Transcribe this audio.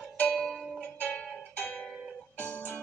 (no speech)